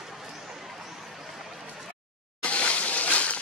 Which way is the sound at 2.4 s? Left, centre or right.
Left.